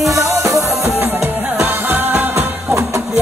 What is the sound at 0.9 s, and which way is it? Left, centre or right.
Music, right.